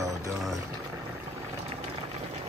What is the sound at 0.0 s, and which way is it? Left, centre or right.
Music, centre.